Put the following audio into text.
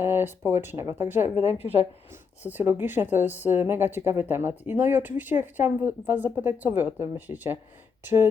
społecznego. Także wydaje mi się, że socjologicznie to jest mega ciekawy temat. No i oczywiście chciałam Was zapytać, co Wy o tym myślicie. Czy